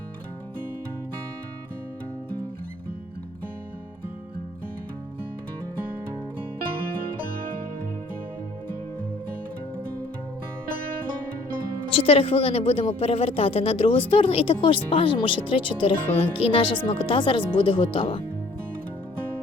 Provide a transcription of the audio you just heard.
4 хвилини будемо перевертати на другу сторону і також смажимо ще 3-4 хвилинки. І наша смакота зараз буде готова.